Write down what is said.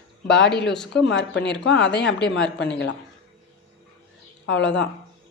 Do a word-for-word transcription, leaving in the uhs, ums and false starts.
பாடி லூஸுக்கும் mark பண்ணியிருக்கோம், அதையும் அப்படியே மார்க் பண்ணிக்கலாம். அவ்வளோதான்.